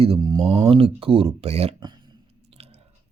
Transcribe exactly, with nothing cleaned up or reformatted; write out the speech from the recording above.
இது மானுக்கு ஒரு பெயர்.